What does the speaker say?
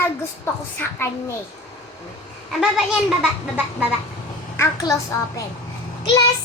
Gusto ko sa kanya eh. Ang baba yan, baba, baba, baba. Ang close open. Close.